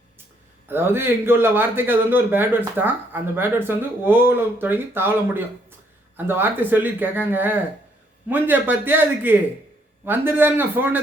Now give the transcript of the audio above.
அதாவது இங்கே உள்ள வார்த்தைக்கு அது வந்து ஒரு பேட் வேர்ட்ஸ் தான். அந்த பேட் வேர்ட்ஸ் வந்து ஓவில் தொடங்கி தாவல முடியும். அந்த வார்த்தையை சொல்லி கேட்காங்க, மூஞ்ச பற்றியே அதுக்கு வந்துடுதானுங்க ஃபோனை.